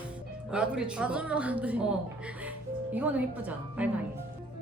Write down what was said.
얼굴이 죽어. 아줌마들. 어. 이거는 예쁘잖아, 빨강이.